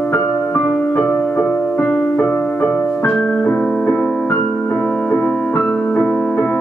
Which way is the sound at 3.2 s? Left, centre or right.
Centre.